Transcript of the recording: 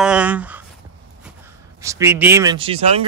Speed Demon, she's hungry.